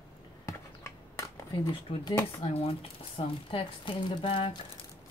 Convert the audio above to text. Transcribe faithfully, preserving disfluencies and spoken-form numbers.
Finished with this. I want some text in the back.